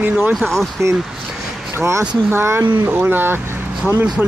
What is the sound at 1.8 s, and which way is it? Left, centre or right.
Speech, right.